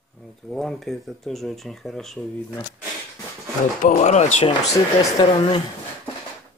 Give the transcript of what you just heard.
Вот в лампе это тоже очень хорошо видно. Вот поворачиваем с этой стороны.